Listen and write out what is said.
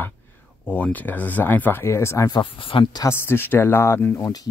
Und es ist einfach, er ist einfach fantastisch, der Laden. Und hier.